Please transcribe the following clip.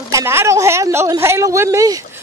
And I don't have no inhaler with me.